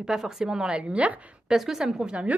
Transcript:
Pas forcément dans la lumière, parce que ça me convient mieux.